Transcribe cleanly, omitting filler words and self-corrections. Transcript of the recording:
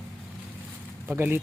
Pagalit.